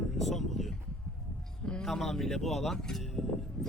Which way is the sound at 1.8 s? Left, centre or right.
Centre.